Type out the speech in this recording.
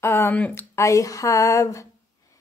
I have